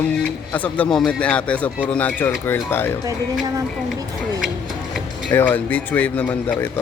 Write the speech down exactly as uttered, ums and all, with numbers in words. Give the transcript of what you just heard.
As of the moment ni ate, so puro natural curl tayo. Pwede din naman pong beach wave. Ayun, beach wave naman daw ito.